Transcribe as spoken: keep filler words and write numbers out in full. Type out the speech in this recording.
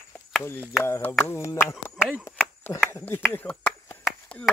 Koli jaha buna. Hey.